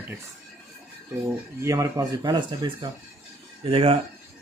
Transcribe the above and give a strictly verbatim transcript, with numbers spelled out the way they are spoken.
Matrix. तो ये हमारे पास जो पहला स्टेप है इसका, ये जगह।